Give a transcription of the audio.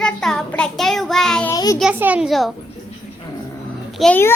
તો આપણે કેયુભાઈ આવી જશે ને જો કેયું.